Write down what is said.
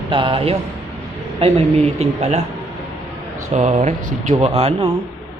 Tayo. Ay, may meeting pala. Sorry, si Joanna, oh.